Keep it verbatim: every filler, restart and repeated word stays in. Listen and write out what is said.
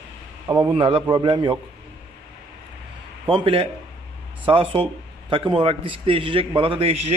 Ama bunlarda problem yok. Komple sağ sol takım olarak disk değişecek, balata değişecek.